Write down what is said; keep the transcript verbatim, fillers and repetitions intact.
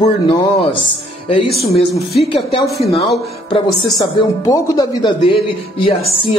Por nós. É isso mesmo, fique até o final para você saber um pouco da vida dele e assim